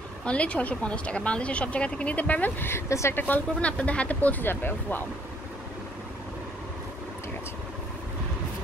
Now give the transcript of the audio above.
Only 650 টাকা। বাংলাদেশের সব জায়গা থেকে নিতে পারবেন, জাস্ট একটা কল করবেন, আপনাদের হাতে পৌঁছে যাবে। ওয়াও, ঠিক আছে।